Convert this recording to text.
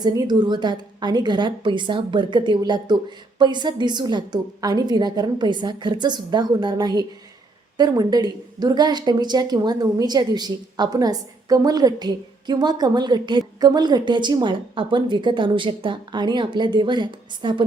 अडचणी दूर होतात आणि घरात पैसा बरकत येऊ लागतो, पैसा दिसू लागतो आणि विनाकारण पैसा खर्चसुद्धा होणार नाही. तर मंडळी, दुर्गा अष्टमीच्या किंवा नवमीच्या दिवशी आपणास कमलगठ्ठे किंवा कमलगठ्ठ्याची माळ आपण विकत आणू शकता आणि आपल्या देव्हाऱ्यात स्थापन.